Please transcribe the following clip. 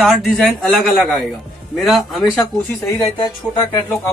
चार डिजाइन अलग अलग आएगा। मेरा हमेशा कोशिश यही रहता है छोटा कैटलॉग।